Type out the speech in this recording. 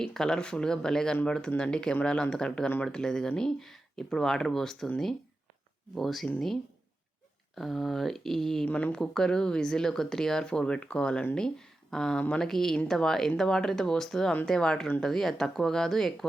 కలర్ఫుల్గా భలే కనబడుతుందండి. కెమెరాలో అంత కరెక్ట్ కనబడతలేదు కానీ ఇప్పుడు వాటర్ పోస్తుంది, పోసింది. ఈ మనం కుక్కరు విజిల్ ఒక 3 or 4 పెట్టుకోవాలండి. మనకి ఎంత వాటర్ అయితే పోస్తుందో అంతే వాటర్ ఉంటుంది, అది తక్కువ కాదు ఎక్కువ.